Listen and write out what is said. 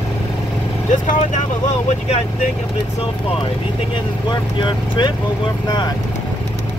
Just comment down below what you guys think of it so far. If you think it is worth your trip or worth not.